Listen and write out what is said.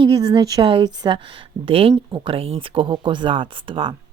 Відзначається День українського козацтва.